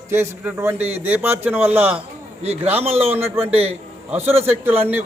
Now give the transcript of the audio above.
చేసేటటువంటి దీపార్చన వల్ల ఈ గ్రామంలో ఉన్నటువంటి అసుర శక్తులన్నీ.